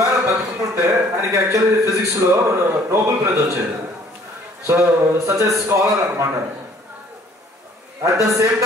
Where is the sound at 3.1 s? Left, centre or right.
Right.